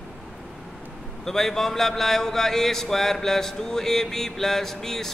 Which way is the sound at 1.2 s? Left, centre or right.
Centre.